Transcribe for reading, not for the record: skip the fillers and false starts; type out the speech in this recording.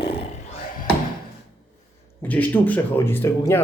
Gdzieś tu przechodzi z tego gniazda.